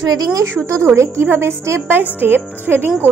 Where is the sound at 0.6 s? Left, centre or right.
Right.